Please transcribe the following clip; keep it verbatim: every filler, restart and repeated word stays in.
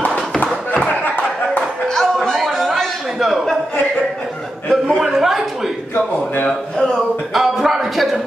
But more than likely though. But more than likely. Come on now. Hello. I'll probably catch a